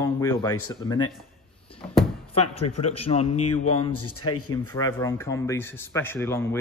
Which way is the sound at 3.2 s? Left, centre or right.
Left.